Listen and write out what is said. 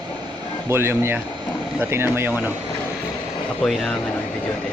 Volume niya. So, tingnan mo yung ano, apoy ng ano, heavy duty.